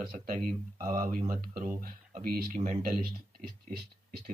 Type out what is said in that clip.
कर सकता कि आप अभी मत करो, अभी इसकी मेंटल स्थिति।